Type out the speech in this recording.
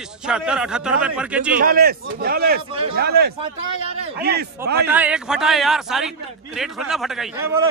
76 78 रुपए पर केजी। 46 46 46 20। फटा है, एक फटा है यार, सारी क्रेट थोड़ी ना फट गई।